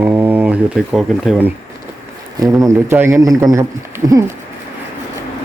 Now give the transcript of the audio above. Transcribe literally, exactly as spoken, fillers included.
อ๋ออยู่ไทยกอขึ้นไต้หวัน เดี๋ยวพี่น้องเดี๋ยวจ่ายเงินเพิ่นก่อนครับ